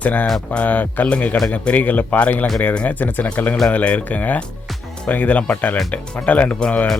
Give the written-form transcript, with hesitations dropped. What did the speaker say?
சின்ன கல்லுங்க கிடக்குங்க. பெரிய கல் பாறைங்களாம் கிடையாதுங்க. சின்ன சின்ன கல்லுங்களாம் அதில் இருக்குங்க. இப்போ இதெல்லாம் பட்டா லேண்டு. பட்டா லேண்டு.